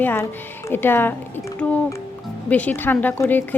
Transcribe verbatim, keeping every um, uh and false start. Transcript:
আর এটা একটু বেশি ঠান্ডা করে।